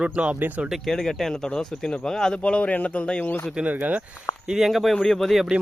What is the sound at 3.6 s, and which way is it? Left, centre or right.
Speech, right.